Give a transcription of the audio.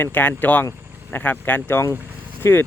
นการจองนะครับ การจองคือ